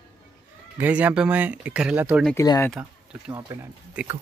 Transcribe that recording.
Guys यहाँ पे मैं एक करेला तोड़ने के लिए आया था, जो कि वहाँ पे ना देखो।